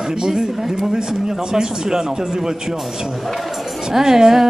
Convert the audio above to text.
Les mauvais souvenirs Non, pas sur celui-là, non. Casse des voitures. Ah là là.